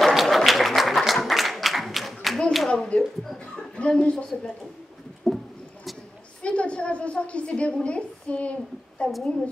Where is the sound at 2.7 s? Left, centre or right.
Left.